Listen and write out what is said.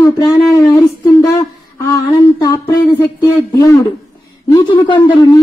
ప్రాణాలను హరిస్తుందో ఆ అనంత అప్రయుధ శక్తే దేవుడు. నీచులు కొందరు.